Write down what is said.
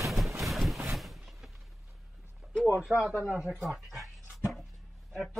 Tuon saatana se katkaisi.